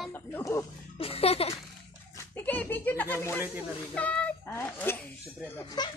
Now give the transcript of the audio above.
Sige, video na kami. Umulit yung narigat. Ah, oh. Siyempre,